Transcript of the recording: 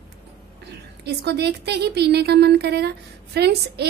इसको देखते ही पीने का मन करेगा। फ्रेंड्स,